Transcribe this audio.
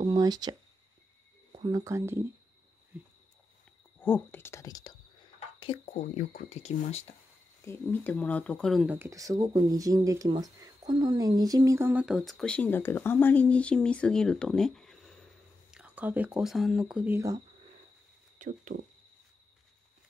回しちゃう。こんな感じね。うん、お、できたできた。結構よくできました。で、見てもらうとわかるんだけど、すごくにじんできます。このね、にじみがまた美しいんだけど、あまりにじみすぎるとね、赤べこさんの首がちょっと。